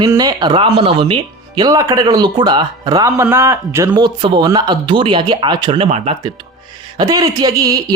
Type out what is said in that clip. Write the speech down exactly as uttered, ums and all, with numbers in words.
ನಿನ್ನೆ ರಾಮನವಮಿ, ಎಲ್ಲ ಕಡೆಗಳಲ್ಲೂ ಕೂಡ ರಾಮನ ಜನ್ಮೋತ್ಸವವನ್ನು ಅದ್ಧೂರಿಯಾಗಿ ಆಚರಣೆ ಮಾಡಲಾಗ್ತಿತ್ತು. ಅದೇ ರೀತಿಯಾಗಿ.